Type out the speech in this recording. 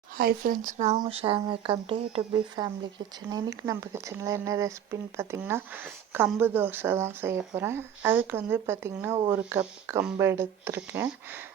Hi friends, நான் உங்கள் Sharon. Welcome to B family kitchen. இன்றைக்கி நம்ம கிச்சனில் என்ன ரெசிபின்னு பார்த்தீங்கன்னா கம்பு தோசை தான் செய்ய போகிறேன். அதுக்கு வந்து பார்த்திங்கன்னா ஒரு கப் கம்பு எடுத்திருக்கேன்.